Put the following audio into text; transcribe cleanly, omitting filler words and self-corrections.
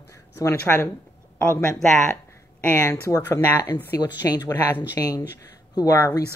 So I'm going to try to augment that and to work from that and see what's changed, what hasn't changed, who are our resources.